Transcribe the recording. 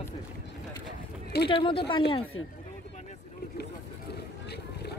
ওইটার মধ্যে পানি আনছি।